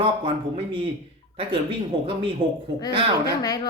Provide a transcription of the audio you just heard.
รอบก่อนผมไม่มี ถ้าเกิดวิ่ง 6 ก็มี 6 6 9 นะ เป็นจังได